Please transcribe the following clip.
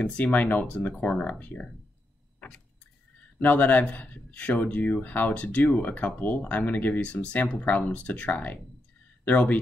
Can see my notes in the corner up here. Now that I've showed you how to do a couple, I'm going to give you some sample problems to try. There will be